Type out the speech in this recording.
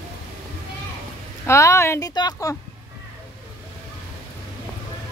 Oh, nandito ako.